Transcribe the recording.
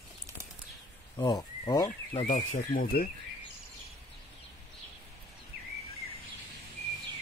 O, na dach jak młody.